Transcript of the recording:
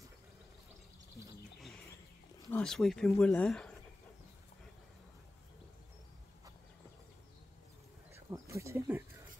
Nice weeping willow. It's quite pretty, isn't it?